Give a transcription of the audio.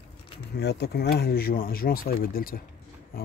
يعطوك معاه ال joint، ال joint ça y est بدلته.